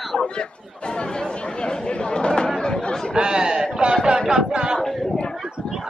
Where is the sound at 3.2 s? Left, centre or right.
Right.